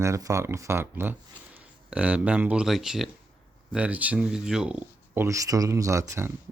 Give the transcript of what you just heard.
Farklı farklı. Ben buradakiler için video oluşturdum zaten.